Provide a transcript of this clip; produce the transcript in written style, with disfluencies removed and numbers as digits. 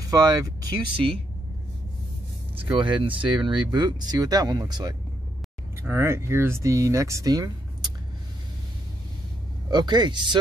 5QC. Let's go ahead and save and reboot, see what that one looks like. All right, here's the next theme. Okay, so